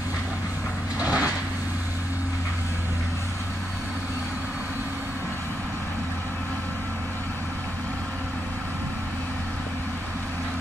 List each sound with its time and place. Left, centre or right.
0.9 s vehicle: right